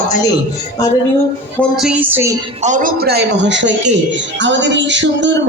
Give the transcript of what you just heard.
সকালে মাননীয় মন্ত্রী শ্রী অরূপ রায় মহাশয়কে আমাদের এই সুন্দর।